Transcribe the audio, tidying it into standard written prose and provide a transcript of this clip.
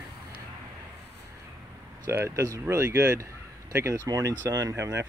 So it does really good taking this morning sun and having